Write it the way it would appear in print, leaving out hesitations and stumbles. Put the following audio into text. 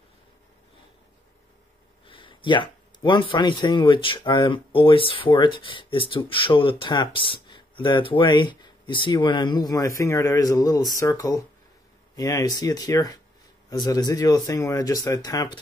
Yeah, one funny thing which I am always for it is to show the tabs that way. You see when I move my finger there is a little circle. Yeah, you see it here as a residual thing where I tapped.